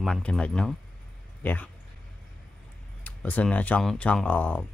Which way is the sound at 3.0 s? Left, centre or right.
Centre.